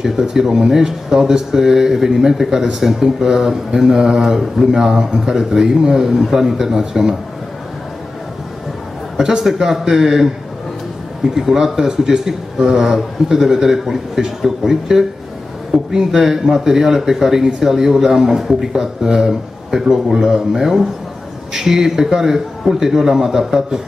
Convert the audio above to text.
Societății românești sau despre evenimente care se întâmplă în lumea în care trăim, în plan internațional. Această carte, intitulată Sugestiv puncte de vedere politice și geopolitice, cuprinde materiale pe care inițial eu le-am publicat pe blogul meu și pe care ulterior le-am adaptat în